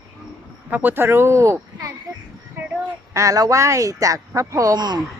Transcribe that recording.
พระพุทธรูป พระพุทธรูป เราไหว้จากพระพรหม